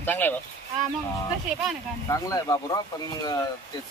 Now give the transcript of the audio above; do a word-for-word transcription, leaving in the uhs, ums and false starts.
चांगला आहे बा. हा मग कसे पहा ना कांदे. चांगला आहे बाबूराव, पण मग ते.